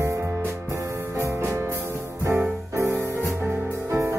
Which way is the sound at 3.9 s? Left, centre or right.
Right.